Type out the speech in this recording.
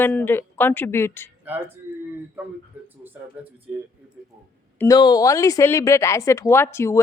And contribute? To come to celebrate with you people. No, only celebrate. I said what you.